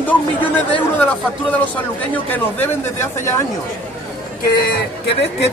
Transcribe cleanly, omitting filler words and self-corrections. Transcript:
2 millones de euros de la factura de los sanluqueños que nos deben desde hace ya años. Que